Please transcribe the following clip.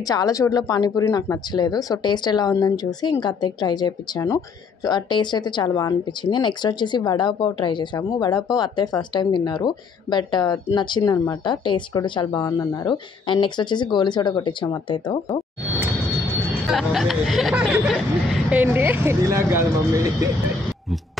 చాలా చోట్ల పానీపూరి నాకు నచ్చలేదు. సో టేస్ట్ ఎలా ఉందని చూసి ఇంకా అత్తయ్యకి ట్రై చేయించాను. సో ఆ టేస్ట్ అయితే చాలా బాగా అనిపించింది. నెక్స్ట్ వచ్చేసి వడాపావ్ ట్రై చేసాము. వడాపావ్ అత్తయ్య ఫస్ట్ టైం తిన్నారు, బట్ నచ్చిందనమాట. టేస్ట్ కూడా చాలా బాగుందన్నారు. అండ్ నెక్స్ట్ వచ్చేసి గోలీ సోడా కొట్టించాము అత్తయ్యతో. ఏంటి ఇలా కాదు మమ్మీ.